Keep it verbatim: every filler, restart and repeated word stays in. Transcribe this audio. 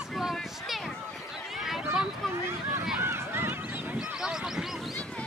Gewoon sterk. Hij brandt gewoon iedereen uit. Dat gaat.